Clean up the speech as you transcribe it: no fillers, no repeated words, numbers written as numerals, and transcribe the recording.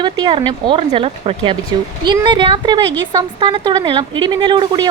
26-നും orange alert പ്രഖ്യാപിച്ചു. ഇന്ന് രാത്രി വൈകി സംസ്ഥാനത്തുടനീളം ഇടിമിന്നലോടുകൂടിയ